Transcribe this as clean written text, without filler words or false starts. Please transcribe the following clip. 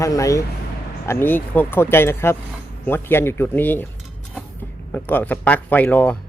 างไหน อันนี้คงเข้าใจนะครับ หัวเทียนอยู่จุดนี้ มันก็ spark ไฟรอ